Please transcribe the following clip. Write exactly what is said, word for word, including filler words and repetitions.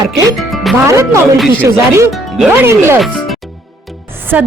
Market, Bharat novelty शेजारी, गडहिंग्लज.